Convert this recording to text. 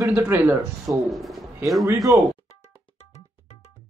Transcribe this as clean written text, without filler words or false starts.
The trailer. So here we go.